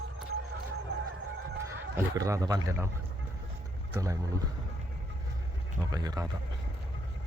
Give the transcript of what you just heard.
आणि इकडे राधा बांधलेला तर नाही म्हणून. हो का, हे राधा.